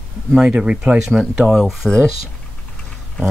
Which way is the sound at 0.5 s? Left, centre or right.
Right.